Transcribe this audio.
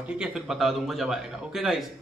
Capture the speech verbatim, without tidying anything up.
ठीक है, फिर बता दूंगा जब आएगा। Okay guys.